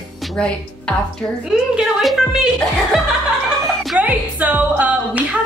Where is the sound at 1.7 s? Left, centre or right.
Centre.